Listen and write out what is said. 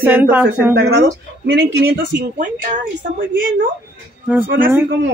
160 grados. Miren, 550, está muy bien, ¿no? Son así como.